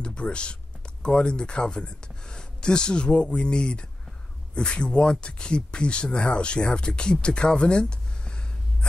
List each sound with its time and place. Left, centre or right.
0.0 s speech: left